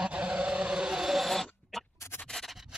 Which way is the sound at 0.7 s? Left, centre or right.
Right.